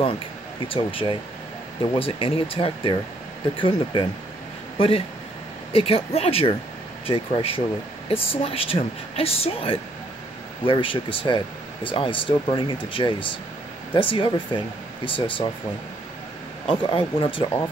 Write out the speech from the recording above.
Bunk, he told Jay. There wasn't any attack there. There couldn't have been. But it got Roger, Jay cried shrilly. It slashed him. I saw it. Larry shook his head, his eyes still burning into Jay's. That's the other thing, he said softly. Uncle Al went up to the